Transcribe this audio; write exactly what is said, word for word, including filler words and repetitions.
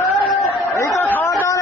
এই তো খাওয়া দাওয়া।